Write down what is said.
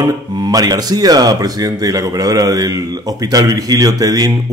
Mari García, presidente de la cooperadora del Hospital Virgilio Tedín.